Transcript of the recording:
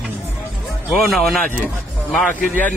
Wewe unaonaje? Maana yani.